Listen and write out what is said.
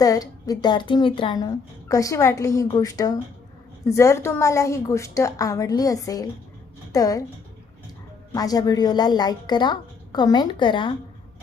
तर विद्यार्थी मित्रांनो, कशी वाटली ही गोष्ट? जर तुम्हाला ही गोष्ट आवडली असेल तर माझ्या व्हिडिओला लाईक करा, कमेंट करा.